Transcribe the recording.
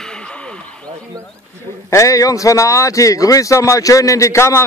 Hey Jungs von der Arti, grüßt doch mal schön in die Kamera.